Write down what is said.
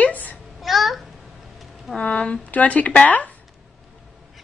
No. Do you want to take a bath?